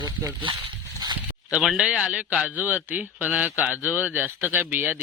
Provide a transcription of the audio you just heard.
करतो. तर मंडळी, आलोय काजूवरती, पण काजूवर जास्त काय बिया.